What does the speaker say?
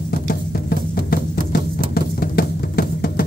(no speech)